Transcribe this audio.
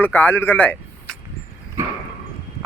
കാലെടുക്കണ്ടേ?